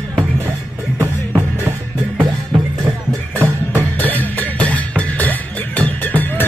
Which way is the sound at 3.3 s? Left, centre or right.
Right.